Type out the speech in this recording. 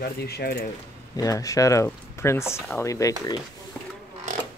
Gotta do shout out. Yeah, shout out Prince Ali Bakery.